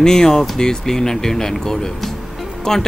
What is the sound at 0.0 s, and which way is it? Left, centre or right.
Speech, centre.